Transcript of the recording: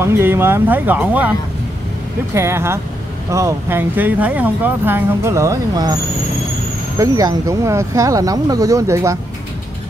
Bằng gì mà em thấy gọn quá anh? Bếp khè hả? Ồ, hàng chi thấy không có than không có lửa nhưng mà đứng gần cũng khá là nóng đó cô chú anh chị bạn.